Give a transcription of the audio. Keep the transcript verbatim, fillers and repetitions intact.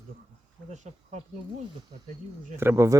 Треба, щоб хапнув воздух, а тоді вже. Треба ви.